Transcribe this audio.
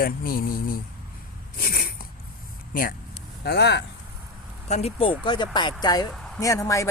นี่นี่นี่ เนี่ย แล้วก็ ท่านที่ปลูกก็จะแปลกใจเนี่ยทำไม